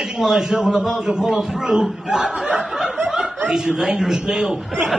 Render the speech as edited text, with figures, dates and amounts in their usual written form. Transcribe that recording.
Myself and about to follow through. It's a dangerous deal.